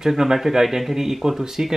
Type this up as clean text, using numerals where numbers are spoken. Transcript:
Trigonometric identity equal to secant.